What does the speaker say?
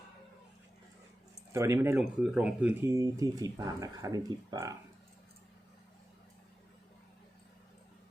แต่วันนี้ไม่ได้ลงพื้นที่ที่ฝีปากนะคะริมฝีปาก